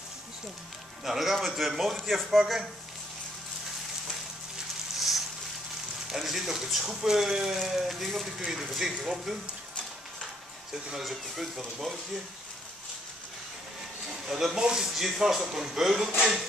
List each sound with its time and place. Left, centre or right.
1.0 s speech: centre
4.9 s a sound: centre
6.0 s speech: centre
8.9 s speech: centre
10.9 s speech: centre
14.3 s speech: centre